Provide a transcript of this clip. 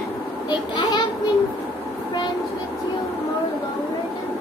Like, I have been friends with you more longer than.